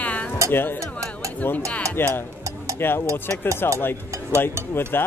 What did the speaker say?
Yeah. Once in a while, when it's something bad. Yeah. Yeah, well, check this out. Like with that.